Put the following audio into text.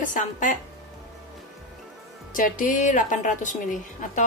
Sampai jadi 800 ml atau